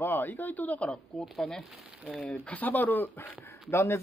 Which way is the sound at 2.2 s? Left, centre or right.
Left.